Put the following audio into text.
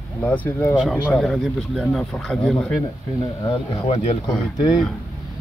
الله سيدي. ان شاء الله اللي غادي باش لأن الفرقة ديال فين الاخوان ديال ال comité.